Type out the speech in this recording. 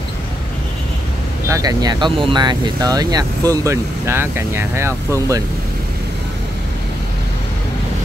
Đó, cả nhà có mua mai thì tới nha. Phương Bình đó, cả nhà thấy không? Phương Bình.